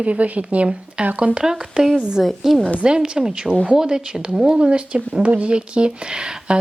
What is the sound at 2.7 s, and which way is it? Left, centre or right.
Speech, right.